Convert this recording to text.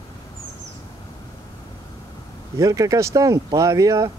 Яркокаштан павия.